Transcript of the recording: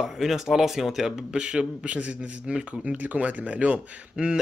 Une installation تاع باش نزيد نمد لكم واحد المعلوم.